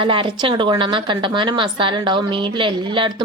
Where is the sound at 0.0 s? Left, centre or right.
Centre.